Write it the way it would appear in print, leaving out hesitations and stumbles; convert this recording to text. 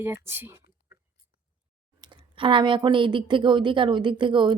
যাচ্ছি। আর আমি এখন এই দিক থেকে ওই দিক আর ওই দিক থেকে ওই।